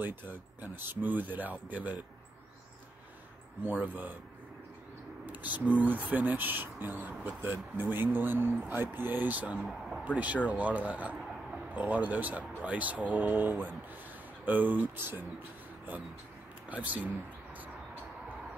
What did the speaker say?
To kind of smooth it out, give it more of a smooth finish. You know, like with the New England IPAs, I'm pretty sure a lot of those have rice hull and oats, and I've seen